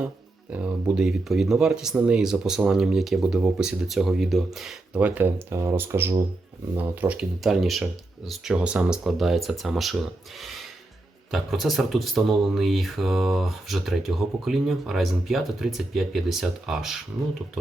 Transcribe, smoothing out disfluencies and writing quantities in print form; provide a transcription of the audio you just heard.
Буде і відповідна вартість на неї за посиланням, яке буде в описі до цього відео. Давайте розкажу трошки детальніше, з чого саме складається ця машина. Так, процесор тут встановлений вже третього покоління, Ryzen 5 3550H. Ну, тобто